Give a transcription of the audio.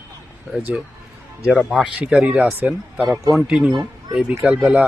এই যে যারা মাছ শিকারীরা আছেন তারা কন্টিনিউ এই বিকালবেলা।